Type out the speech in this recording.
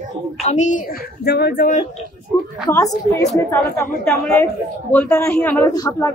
आम्ही जवळजवळ खूप फास्ट पेसने चालत आहोत, त्यामुळे बोलतानाही आम्हाला धाप लागत.